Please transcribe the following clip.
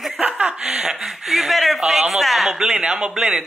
You better fix that. I'm going to blend it. I'm going to blend it.